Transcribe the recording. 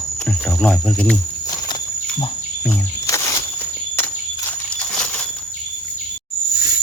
ดอกน้อยเพิ่นก็มี บ่ แม่น